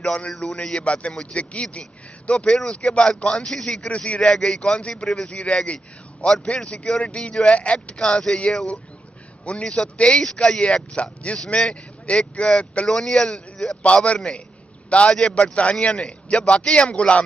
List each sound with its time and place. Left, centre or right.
0.3 s speech: centre
0.8 s speech: left
3.8 s speech: left
4.3 s a man's voice: centre